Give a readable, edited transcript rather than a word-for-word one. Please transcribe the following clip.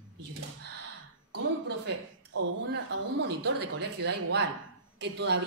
Y yo digo, ¿cómo un profe o un monitor de colegio, da igual, que todavía